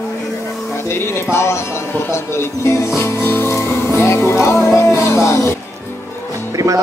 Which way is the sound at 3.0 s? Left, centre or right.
Left.